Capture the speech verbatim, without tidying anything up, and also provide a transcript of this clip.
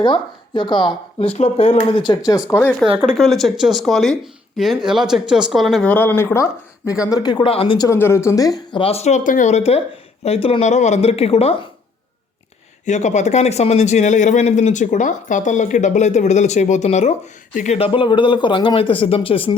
ఈ యొక్క లిస్ట్లో పేర్లు అనేది చెక్ చేసుకోవాలి. ఇక్కడ ఎక్కడికి వెళ్ళి చెక్ చేసుకోవాలి, ఏం ఎలా చెక్ చేసుకోవాలనే వివరాలని కూడా మీకు అందరికీ కూడా అందించడం జరుగుతుంది. రాష్ట్ర వ్యాప్తంగా ఎవరైతే రైతులు ఉన్నారో వారందరికీ కూడా ఈ యొక్క పథకానికి సంబంధించి ఈ నెల ఇరవై ఎనిమిది నుంచి కూడా ఖాతాల్లోకి డబ్బులు అయితే విడుదల చేయబోతున్నారు. ఇక ఈ డబ్బుల విడుదలకు రంగం అయితే సిద్ధం చేసింది.